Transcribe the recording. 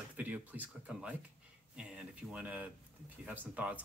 Like the video, please click on like. And if you have some thoughts